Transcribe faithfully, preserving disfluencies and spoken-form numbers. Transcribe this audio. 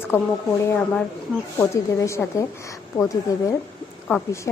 কাজকর্ম করে আমার পতিদেবের সাথে পতিদেবের অফিসে।